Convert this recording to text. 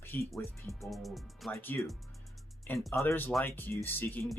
Compete with people like you and others like you seeking.